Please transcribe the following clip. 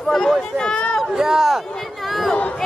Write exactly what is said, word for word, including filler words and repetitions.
My voice in. Yeah.